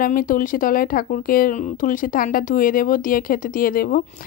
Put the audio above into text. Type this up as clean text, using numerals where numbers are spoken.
আমি তুলসী তলায় ঠাকুরকে তুলসী থানটা ধুয়ে দেবো, দিয়ে খেতে দিয়ে দেবো।